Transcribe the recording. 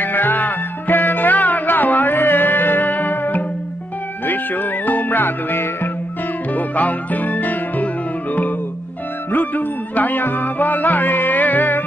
ရာခင်ရာလာပါရဲ့ နွေရှုံးမရတွေ ကိုကောင်းကျူးလို့ မလူတူလာရပါလာရဲ့။